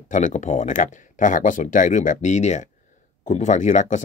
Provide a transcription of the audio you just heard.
เท่านั้นก็พอนะครับถ้าหากว่าสนใจเรื่องแบบนี้เนี่ย คุณผู้ฟังที่รักก็